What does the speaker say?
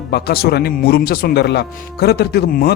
बकासूर आणि मुरुमच्या सुंदरला. खरं तर तिथं.